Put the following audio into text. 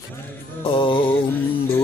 Om.